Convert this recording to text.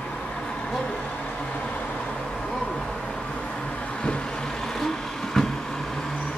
Dobro. Dobro.